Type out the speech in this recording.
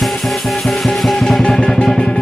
(no speech)